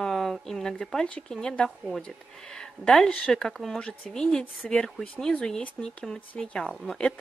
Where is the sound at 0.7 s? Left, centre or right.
Left.